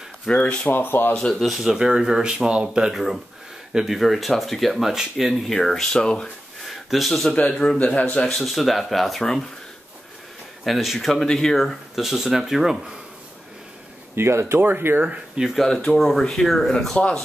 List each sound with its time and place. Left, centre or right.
0.3 s a man's voice: centre
0.7 s speech: left
1.4 s speech: centre
6.6 s a sound: centre
7.5 s a man's voice: centre
8.3 s speech: centre
9.2 s speech: centre
10.6 s speech: centre
11.9 s speech: centre
14.1 s speech: right
14.6 s speech: right
15.5 s speech: centre